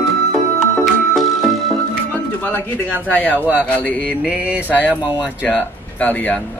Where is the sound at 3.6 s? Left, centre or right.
Centre.